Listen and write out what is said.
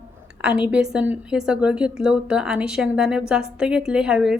आणि बेसन हे सगळं घेतलं होतं आणि शेंगदाणे जास्त घेतले ह्यावेळेस.